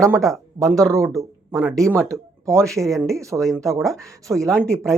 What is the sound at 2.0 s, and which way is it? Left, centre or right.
Speech, right.